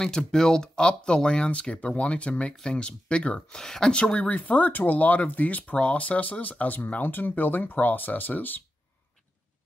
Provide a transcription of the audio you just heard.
To build up the landscape. They're wanting to make things bigger. And so we refer to a lot of these processes as mountain building processes.